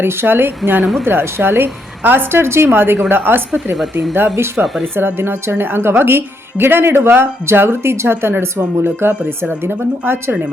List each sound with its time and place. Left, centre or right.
0.0 s a woman's voice: right